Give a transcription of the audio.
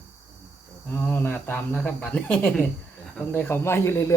อ๋อ น่าตามแล้วครับบัดนี้ ต้องได้เข้ามาอยู่เรื่อยๆ